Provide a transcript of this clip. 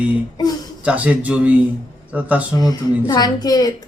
চাষের জমি, তার সঙ্গেও তো মিলছে না। ধান ক্ষেত।